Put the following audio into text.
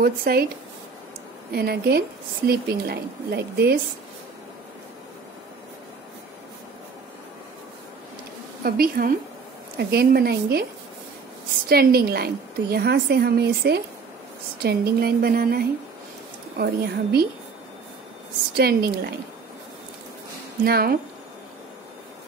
Both side and again sleeping line like this. अभी हम again बनाएंगे स्टैंडिंग line. तो यहाँ से हमें इसे स्टैंडिंग लाइन बनाना है और यहाँ भी standing line. Now.